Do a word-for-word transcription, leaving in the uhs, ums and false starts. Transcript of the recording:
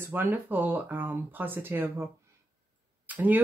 Wonderful, um, positive news.